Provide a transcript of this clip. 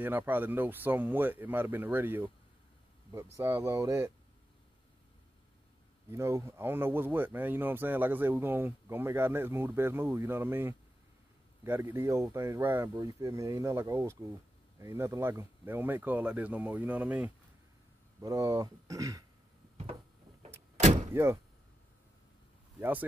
And I probably know somewhat. It might have been the radio. But besides all that, you know, I don't know what's what, man. You know what I'm saying? Like I said, we're gonna make our next move the best move. You know what I mean? Got to get these old things riding, bro. You feel me? Ain't nothing like old school. Ain't nothing like them. They don't make cars like this no more. You know what I mean? But yeah. Y'all see.